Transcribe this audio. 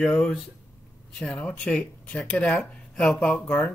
Joe's channel. Check it out. Help out Garden.